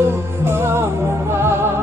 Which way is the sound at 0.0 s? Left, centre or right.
Right.